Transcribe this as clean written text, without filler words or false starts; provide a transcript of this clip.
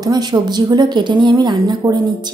প্রথমে সবজিগুলো কেটে নিয়ে আমি রান্না করে নিচ্ছি।